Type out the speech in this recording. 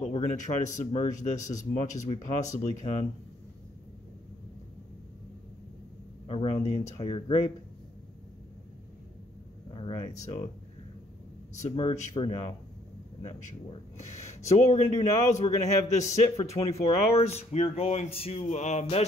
But we're going to try to submerge this as much as we possibly can around the entire grape. All right, so submerged for now, and that should work. So what we're going to do now is we're going to have this sit for 24 hours. We are going to measure.